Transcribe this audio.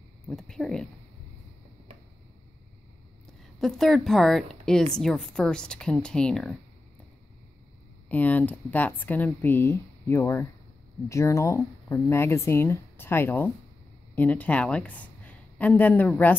with a period. The third part is your first container, and that's going to be your journal or magazine title in italics, and then the rest.